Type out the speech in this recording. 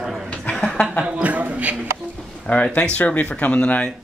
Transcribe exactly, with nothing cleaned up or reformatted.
All right, thanks for everybody for coming tonight.